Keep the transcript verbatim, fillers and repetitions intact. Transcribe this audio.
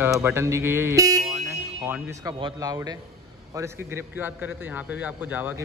Button दी गई है, ये हॉर्न है, हॉर्न भी इसका बहुत लाउड है। और इसकी ग्रिप की बात करें तो यहाँ पे भी आपको जावा की।